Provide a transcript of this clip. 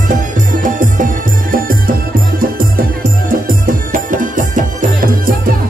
(no speech)